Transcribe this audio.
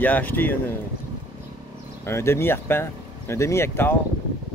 Il a acheté un demi-arpent, un demi-hectare.